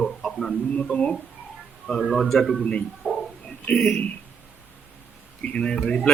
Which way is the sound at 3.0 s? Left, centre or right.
Centre.